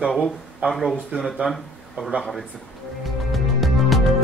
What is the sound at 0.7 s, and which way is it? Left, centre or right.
A man's voice, centre.